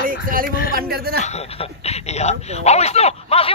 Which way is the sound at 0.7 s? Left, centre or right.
Right.